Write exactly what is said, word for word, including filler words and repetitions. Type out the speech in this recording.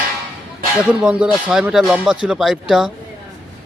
দেখুন বন্ধুরা, ছয় মিটার লম্বা ছিল পাইপটা।